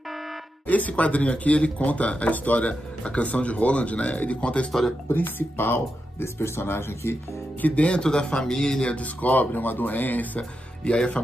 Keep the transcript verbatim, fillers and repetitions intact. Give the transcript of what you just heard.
Esse quadrinho aqui, ele conta a história, a canção de Roland, né? Ele conta a história principal desse personagem aqui, que dentro da família descobre uma doença, e aí a família